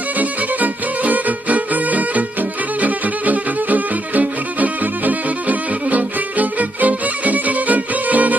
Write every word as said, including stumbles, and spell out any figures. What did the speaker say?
(no speech)